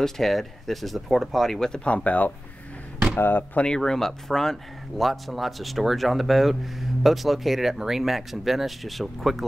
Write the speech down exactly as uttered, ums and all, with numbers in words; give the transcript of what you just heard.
Head. This is the porta potty with the pump out. Uh, plenty of room up front, lots and lots of storage on the boat. Boat's located at MarineMax in Venice. Just a quick